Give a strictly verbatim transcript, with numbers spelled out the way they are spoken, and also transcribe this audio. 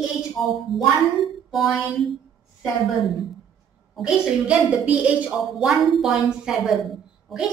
H of one point seven. Okay, so you get the pH of one point seven. Okay.